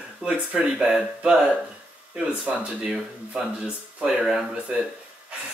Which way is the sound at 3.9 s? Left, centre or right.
Centre.